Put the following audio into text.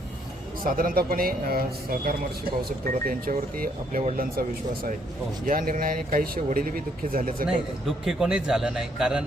साधारणतःपणे सहकार महर्षी भाऊसाहेब थोरात यांच्यावरती आपल्या वडिलांचा विश्वास आहे. हो. या निर्णयाने काहीसे वडील बी दुःखी झाल्याचं नाही, कळतं. दुःखी कोणीच झालं नाही, कारण.